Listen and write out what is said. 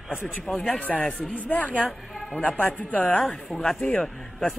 Parce que tu penses bien que c'est l'iceberg, hein. On n'a pas tout, hein, il faut gratter. De toute façon,